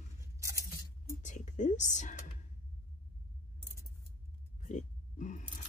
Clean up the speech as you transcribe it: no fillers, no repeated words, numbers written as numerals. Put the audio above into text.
Take this, put it.